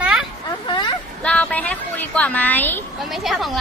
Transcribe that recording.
อ่าฮะ เราเอาไปให้ครูดีกว่าไหม มันไม่ใช่ของ